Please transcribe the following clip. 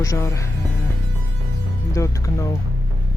Pożar dotknął.